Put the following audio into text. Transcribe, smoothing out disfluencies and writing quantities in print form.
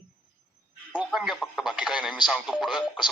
Token घ्या फक्त, बाकी काही नाही. मी सांगतो पुढं कसं.